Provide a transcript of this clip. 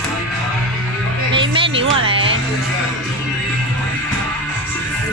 你咩料啊你？